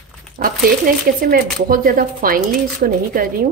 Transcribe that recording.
आप देख रहे हैं कैसे मैं बहुत ज़्यादा फाइनली इसको नहीं कर रही हूँ।